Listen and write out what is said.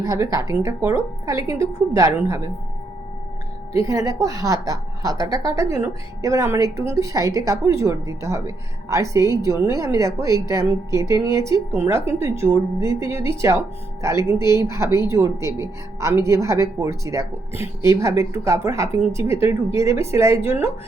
এইভাবে কাটিংটা করো তাহলে কিন্তু খুব দারুণ হবে। তো এখানে দেখো হাতাটা কাটার জন্য এবার আমার একটু কিন্তু সাইডে কাপড় জোর দিতে হবে, আর সেই জন্যই আমি দেখো এইটা আমি কেটে নিয়েছি। তোমরাও কিন্তু জোর দিতে যদি চাও তাহলে কিন্তু এইভাবেই জোর দেবে, আমি যেভাবে করছি দেখো এইভাবে একটু কাপড় হাফ ইঞ্চি ভেতরে ঢুকিয়ে দেবে সেলাইয়ের জন্য।